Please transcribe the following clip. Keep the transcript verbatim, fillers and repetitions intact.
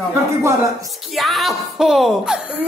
Perché guarda, schiaffo!